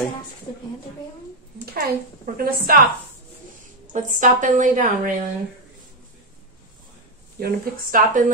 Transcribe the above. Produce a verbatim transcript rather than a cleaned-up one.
Ask the panda, Raylan? Okay, we're gonna stop. Let's stop and lay down, Raylan. You wanna pick stop and